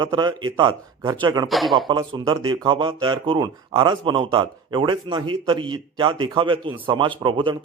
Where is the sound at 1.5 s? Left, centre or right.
Centre.